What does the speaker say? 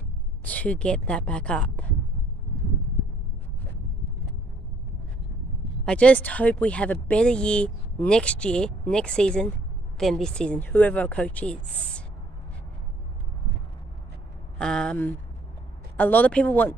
to get that back up. I just hope we have a better year next year, next season, than this season, whoever our coach is. A lot of people want